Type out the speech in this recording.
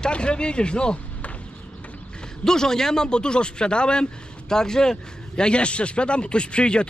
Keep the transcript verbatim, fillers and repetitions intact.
Także widzisz, no. Dużo nie mam, bo dużo sprzedałem, także ja jeszcze sprzedam, ktoś przyjdzie.